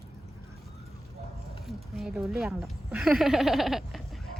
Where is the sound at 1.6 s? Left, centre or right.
Centre.